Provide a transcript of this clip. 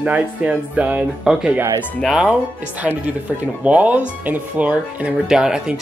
Nightstand's done. Okay guys, now it's time to do the freaking walls and the floor, and then we're done. I think